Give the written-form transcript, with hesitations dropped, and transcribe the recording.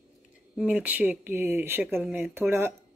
Milk shake की शक्ल में थोड़ा।